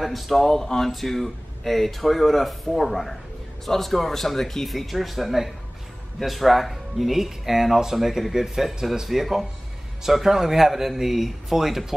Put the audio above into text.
Installed onto a Toyota 4Runner. So I'll just go over some of the key features that make this rack unique and also make it a good fit to this vehicle. So currently we have it in the fully deployed.